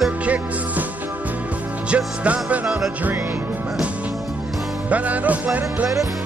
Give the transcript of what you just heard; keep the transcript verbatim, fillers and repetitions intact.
Their kicks, just stomping on a dream. But I don't let it, let it.